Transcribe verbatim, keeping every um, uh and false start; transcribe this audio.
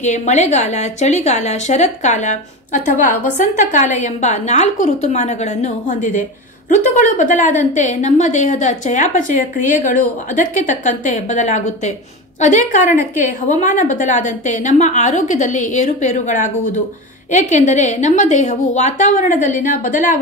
ಮಳೆಗಾಲ, ಚಳಿಗಾಲ, ಶರತ್ಕಾಲ ಅಥವಾ ವಸಂತಕಾಲ ಎಂಬ ನಾಲ್ಕು ಋತುಮಾನಗಳನ್ನು ಹೊಂದಿದೆ. ಋತುಗಳು ಬದಲಾದಂತೆ ನಮ್ಮ ದೇಹದ ಚಯಾಪಚಯ ಕ್ರಿಯೆಗಳು ಅದಕ್ಕೆ ತಕ್ಕಂತೆ ಬದಲಾಗುತ್ತೆ. ಅದೇ ಕಾರಣಕ್ಕೆ ಹವಾಮಾನ ಬದಲಾದಂತೆ ನಮ್ಮ ಆರೋಗ್ಯದಲ್ಲಿ ಏರುಪೇರುಗಳಾಗುವುದು. ಏಕೆಂದರೆ ನಮ್ಮ ದೇಹವು ವಾತಾವರಣದಲ್ಲಿನ ಬದಲಾವಣೆ.